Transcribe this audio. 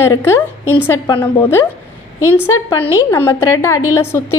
இருக்குது. இன்சர்ட் பண்ணும்போது இன்சர்ட் பண்ணி நம்ம த்ரெட் அடியில் சுற்றி.